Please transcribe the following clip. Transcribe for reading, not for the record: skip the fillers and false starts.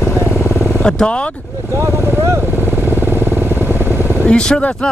A dog? A dog on the road. Are you sure that's not